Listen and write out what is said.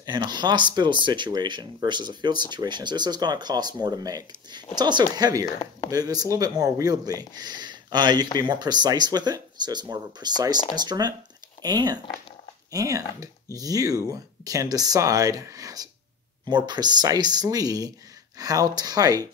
In a hospital situation versus a field situation is this is going to cost more to make. It's also heavier. It's a little bit more wieldy. You can be more precise with it, so it's more of a precise instrument. And you can decide more precisely how tight.